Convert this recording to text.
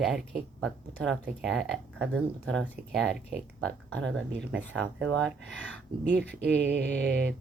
Erkek, bak bu taraftaki kadın, bu taraftaki erkek, bak arada bir mesafe var. Bir.